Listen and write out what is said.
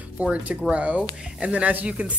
for it to grow. And then as you can